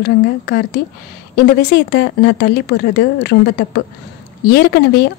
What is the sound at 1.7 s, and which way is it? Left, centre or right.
A woman's voice, left.